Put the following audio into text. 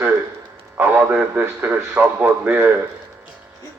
আমাদের দেশ থেকে সম্পদ নিয়ে।